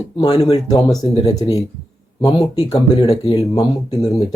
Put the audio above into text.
Manual തോമസിന്റെ രചനയിൽ മമ്മൂട്ടി കമ്പനിയുടെ കീഴിൽ മമ്മൂട്ടി നിർമ്മിച്ച.